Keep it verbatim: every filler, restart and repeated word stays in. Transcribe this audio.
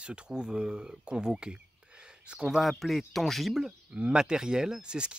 Se trouve euh, convoqué. Ce qu'on va appeler tangible, matériel, c'est ce qui